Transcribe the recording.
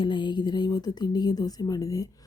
ಎಲ್ಲ ಹೇಗಿದ್ದೀರಾ? ಇವತ್ತು ತಿಂಡಿಗೆ ದೋಸೆ ಮಾಡಿದೆ.